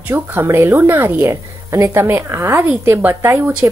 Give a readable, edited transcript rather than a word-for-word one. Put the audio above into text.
ખમણેલું નારિયેળ. અને તમે આ રીતે બતાવ્યું છે.